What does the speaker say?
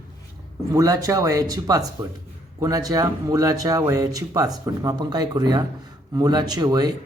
मुलाच्या वयाची 5 पट. कोणाच्या? मुलाच्या वयाची 5 पट. मग आपण काय करूया? मुलाचे वय.